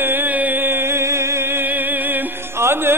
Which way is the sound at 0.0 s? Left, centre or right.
Right.